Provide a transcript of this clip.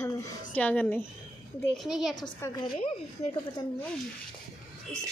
क्या करने? देखने गया था उसका घर, मेरे को पता नहीं है।